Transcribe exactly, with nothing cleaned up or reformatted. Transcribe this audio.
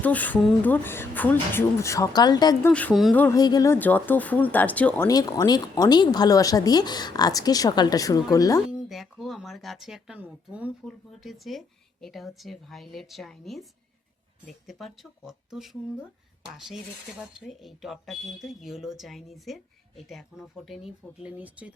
সুন্দর ফুল, সকালটা একদম সুন্দর হয়ে গেল। যত ফুল তার চেয়ে অনেক অনেক অনেক ভালোবাসা দিয়ে আজকে সকালটা শুরু করলাম। দেখো আমার গাছে একটা নতুন ফুল ফুটেছে, এটা হচ্ছে ভাইলেট চাইনিজ। দেখতে পাচ্ছ কত সুন্দর। পাশেই দেখতে পাচ্ছ এই টবটা কিন্তু ইয়েলো চাইনিজের, এটা এখনো ফোটেনি, ফুটলে নিশ্চয়ই।